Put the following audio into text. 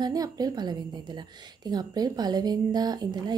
ගන්නේ අප්‍රේල් 1 වෙනිදා ඉඳලා. ඉතින් අප්‍රේල් 1 වෙනිදා ඉඳලා.